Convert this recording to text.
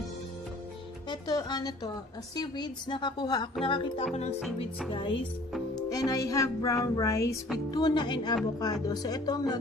Ito, ano to, seaweeds. Nakakita ako ng seaweeds, guys. And I have brown rice with tuna and avocado. So, ito ang